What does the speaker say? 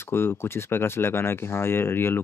इसको कुछ इस प्रकार से लगाना है कि हाँ ये रियल लुक।